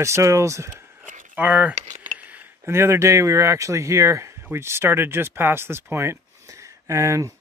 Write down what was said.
Soils are, and the other day we were actually here, we started just past this point, and